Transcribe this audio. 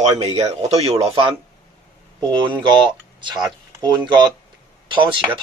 味嘅，我都要落翻半個湯匙嘅。